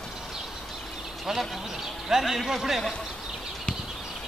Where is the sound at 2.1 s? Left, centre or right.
Centre.